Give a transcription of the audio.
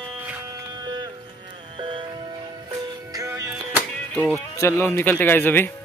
तो चलो निकलते गाइस अभी।